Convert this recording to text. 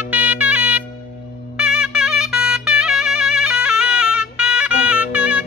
(no speech)